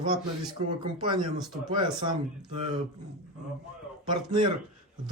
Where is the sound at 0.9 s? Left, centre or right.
Centre.